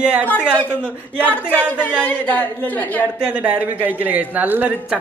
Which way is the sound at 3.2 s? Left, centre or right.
Right.